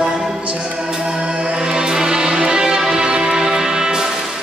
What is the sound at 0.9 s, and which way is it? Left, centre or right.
Music, centre.